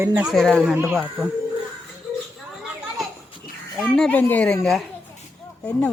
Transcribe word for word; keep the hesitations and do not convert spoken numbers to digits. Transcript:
என்ன செய்கிறாங்கன்னு பார்ப்போம். என்ன பெண் செய்கிறீங்க? என்ன?